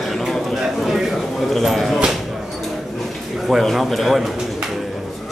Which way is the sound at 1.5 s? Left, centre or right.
Centre.